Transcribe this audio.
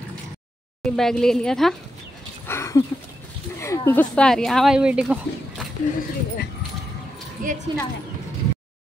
ये बैग ले लिया था। गुस्सा आ रही है हमारी बेटी को। ये अच्छी ना है।